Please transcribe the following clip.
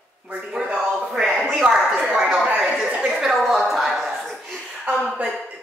We're old friends. We are at this point old friends. It's been a long time, Leslie. But.